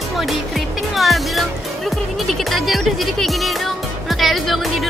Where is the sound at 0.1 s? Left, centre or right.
Centre.